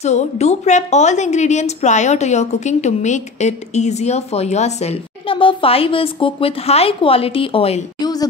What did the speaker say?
So do prep all the ingredients prior to your cooking to make it easier for yourself. Tip number 5 is cook with high quality oil. Use a